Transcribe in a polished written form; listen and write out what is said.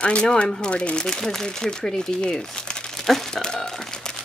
I know I'm hoarding because they're too pretty to use.